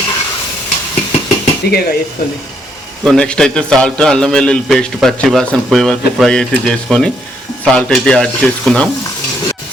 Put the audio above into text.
దిగేగా వేస్తుంది. So next అయితే salt, అల్లం వెల్లుల్లి పేస్ట్ పచ్చి వాసన పోయే వరకు ఫ్రై అయితే చేసుకొని సాల్ట్ అయితే యాడ్ చేసుకున్నాం.